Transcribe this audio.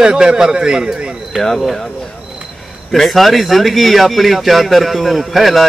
دے پرتی۔ کیا بات۔ تے ساری زندگی اپنی چادر توں پھیلا۔